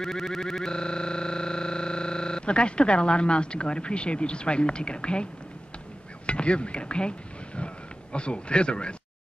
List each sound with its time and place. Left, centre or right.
0.0 s synthesizer: centre; by 5.3 s left
6.2 s speech: left